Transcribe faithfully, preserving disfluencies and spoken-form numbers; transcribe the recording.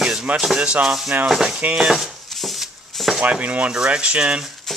Get as much of this off now as I can. Wiping one direction.